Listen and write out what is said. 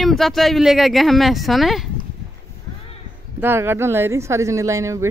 चाचा भी लेके गया है भैंसा ने, धार काढण लग रही, सारी जनी लाइन में बैठ।